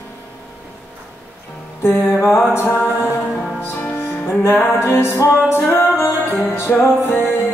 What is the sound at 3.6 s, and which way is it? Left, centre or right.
Music, left.